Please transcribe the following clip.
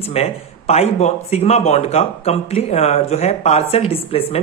में pi sigma bond का complete जो है पार्शियल डिस्प्लेसमेंट।